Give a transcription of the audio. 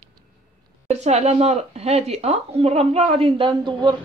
درتها على نار هادئة، ومرة مرة غادي نبدا ندور.